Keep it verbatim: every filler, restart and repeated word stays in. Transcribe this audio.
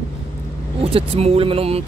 وتتمول منهم.